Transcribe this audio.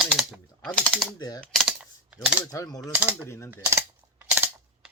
형태입니다. 아주 쉬운데 요걸 잘 모르는 사람들이 있는데.